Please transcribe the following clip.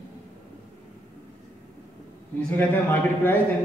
इसमें कहते हैं market price and.